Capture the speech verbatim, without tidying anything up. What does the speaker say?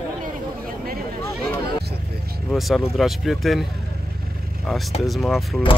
Vă salut, dragi prieteni! Astăzi mă aflu la